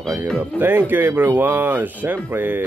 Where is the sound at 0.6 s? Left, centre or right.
Right.